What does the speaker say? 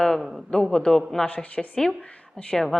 Довго до наших часів, ще в